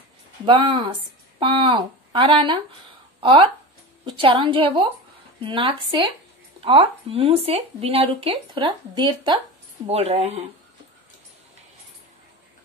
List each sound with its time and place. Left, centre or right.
0.5 s speech: right